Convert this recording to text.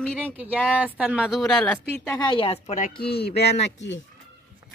Miren que ya están maduras las pitahayas por aquí, vean aquí.